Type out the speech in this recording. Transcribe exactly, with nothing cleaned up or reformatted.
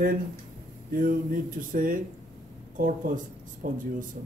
Then you need to say corpus spongiosum.